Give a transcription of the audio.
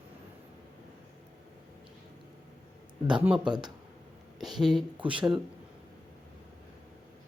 धम्मपद हे कुशल.